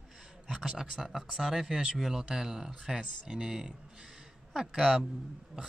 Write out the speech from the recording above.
لحقاش اقصاري فيها شوية لوطيل رخيص، يعني هكا.